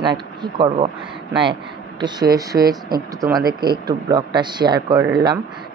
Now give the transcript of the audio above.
না, কী করব না, একটু শুয়ে শুয়ে একটু তোমাদেরকে একটু ব্লগটা শেয়ার করলাম।